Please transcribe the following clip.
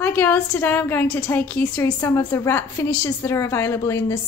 Hi girls, today I'm going to take you through some of the wrap finishes that are available in the